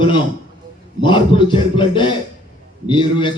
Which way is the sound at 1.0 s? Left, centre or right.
Centre.